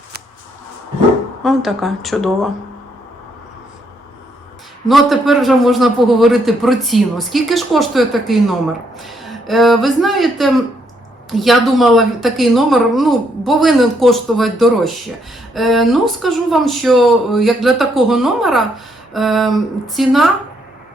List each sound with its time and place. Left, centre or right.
1.5 s speech: centre
4.9 s speech: centre